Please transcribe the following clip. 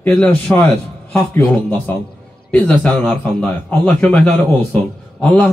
Dedilər, şair, haqq yolundasan. Biz də sənin arxandayıq. Allah köməkləri olsun. Allah.